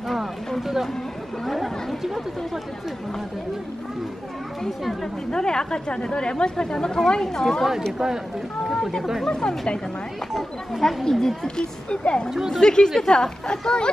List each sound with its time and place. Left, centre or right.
0.6 s speech: centre
5.3 s a woman's voice: left
9.3 s a woman's voice: left
10.3 s speech: centre
11.1 s a woman's voice: centre
11.4 s a woman's voice: left
12.3 s speech: centre
12.5 s a woman's voice: left